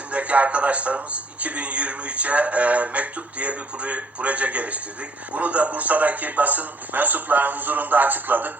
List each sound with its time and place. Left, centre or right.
0.1 s a man's voice: right